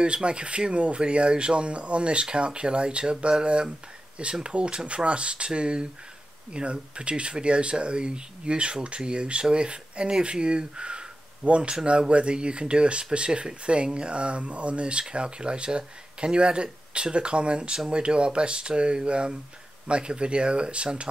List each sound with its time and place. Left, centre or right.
0.0 s speech: right